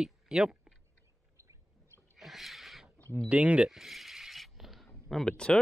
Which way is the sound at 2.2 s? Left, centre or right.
Centre.